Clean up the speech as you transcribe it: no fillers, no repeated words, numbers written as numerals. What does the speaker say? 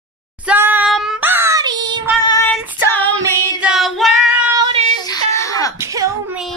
Somebody once told me the world is gonna kill me.